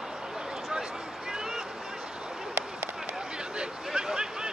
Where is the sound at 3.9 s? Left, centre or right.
Centre.